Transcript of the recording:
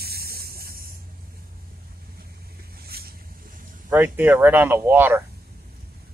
Right there, right on the water.